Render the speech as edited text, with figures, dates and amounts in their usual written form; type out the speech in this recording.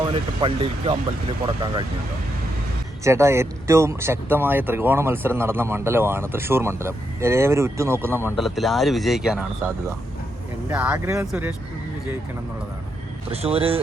അവനിട്ട് പള്ളിക്ക് അമ്പലത്തിൽ കൊടുക്കാൻ കഴിഞ്ഞിട്ടുണ്ടോ? ചേട്ടാ, ഏറ്റവും ശക്തമായ ത്രികോണ മത്സരം നടന്ന മണ്ഡലമാണ് തൃശ്ശൂർ മണ്ഡലം. ഏവരും ഉറ്റുനോക്കുന്ന മണ്ഡലത്തിൽ ആര് വിജയിക്കാനാണ് സാധ്യത? എന്റെ ആഗ്രഹം സുരേഷ് ഗോപി വിജയിക്കണം എന്നുള്ളതാണ്. തൃശ്ശൂർ.